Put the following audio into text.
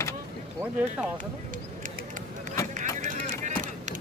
Phone చేసినావా అసలు?